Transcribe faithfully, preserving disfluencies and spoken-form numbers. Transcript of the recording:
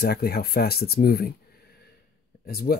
Exactly how fast it's moving. As well.